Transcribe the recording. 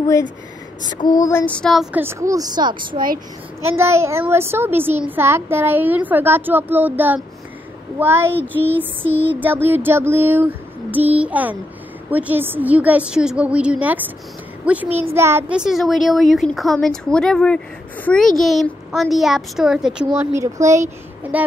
With school and stuff, because school sucks, right? And I was so busy, in fact, that I even forgot to upload the YGCWWDN, which is you guys choose what we do next, which means that this is a video where you can comment whatever free game on the App Store that you want me to play, and I